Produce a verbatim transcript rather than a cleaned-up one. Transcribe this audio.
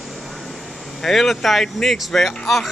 Hele tijd niks. Bij acht.